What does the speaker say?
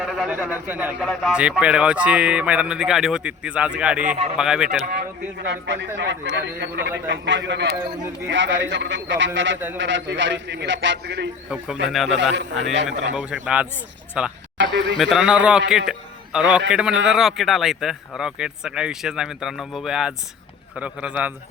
बऱ्याच दिवसांनी आलो. जे पेडगावची मैदानामध्ये गाडी होती तीच आज गाडी बघायला भेटेल. हो, तीच गाडी पळते ना, ती गाडी गुलाबात आहे. कुठेतरी काय उन्नीस बीस काय प्रॉब्लेम येतो, त्याच्यामुळे थोडंफार. खूप खूप धन्यवाद दादा. आणि मित्रांनो, बघू शकता आज, चला मित्रांनो, रॉकेट रॉकेट म्हणलं तर रॉकेट आला इथं. रॉकेटचा काही विषयच नाही मित्रांनो. बघूया आज खरोखरच आज.